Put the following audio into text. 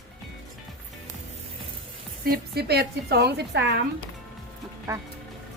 10 11 12 13 ไป